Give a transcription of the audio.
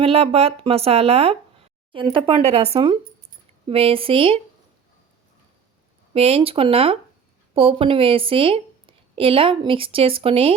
Bath masala, చింతపండు రసం వేసి వేయించుకున్న పోపును వేసి ఇలా మిక్స్ చేసుకుని.